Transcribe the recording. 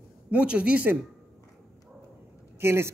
Muchos dicen que les